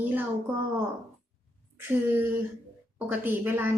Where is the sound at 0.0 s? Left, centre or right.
Centre.